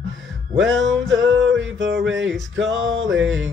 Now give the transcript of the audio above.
When the river is calling.